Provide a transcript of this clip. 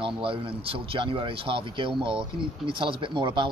On loan until January is Harvey Gilmour. Can you tell us a bit more about